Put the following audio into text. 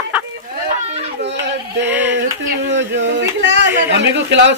Happy birthday to you. अम्मी को खिलाओ।